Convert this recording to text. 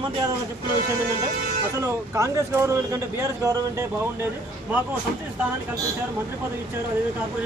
హనుమంత్ యాదవ్ చెప్తున్న విషయం ఏంటంటే అసలు కాంగ్రెస్ గవర్నమెంట్ కంటే బీఆర్ఎస్ గవర్నమెంటే బాగుండేది. మాకు సముచిత స్థానాన్ని కల్పించారు, మంత్రి పదవి ఇచ్చారు, అదేవిధంగా కార్పొరేషన్.